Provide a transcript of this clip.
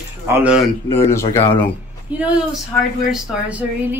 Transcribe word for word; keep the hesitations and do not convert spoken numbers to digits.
I learn, learn as I go along. You know, those hardware stores are really